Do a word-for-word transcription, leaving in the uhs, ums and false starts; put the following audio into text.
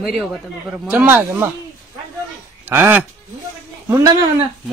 मरियो बता। जम्मा जम्मा। हाँ। मुंडा में होना।